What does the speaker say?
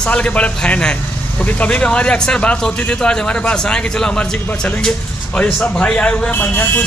साल के बड़े फैन हैं, क्योंकि कभी भी हमारी अक्सर बात होती थी, तो आज हमारे पास आए कि चलो अमर जी के पास चलेंगे। और ये सब भाई आए हुए हैं मंझनपुर।